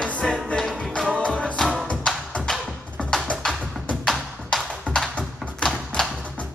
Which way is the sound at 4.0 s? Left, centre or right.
Centre.